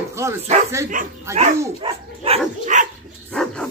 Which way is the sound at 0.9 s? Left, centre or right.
Right.